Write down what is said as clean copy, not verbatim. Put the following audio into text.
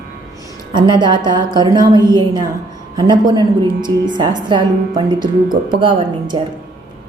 అన్నదాత కరుణామయి అయిన అన్నపూర్ణను గురించి శాస్త్రాలు, పండితులు గొప్పగా వర్ణించారు.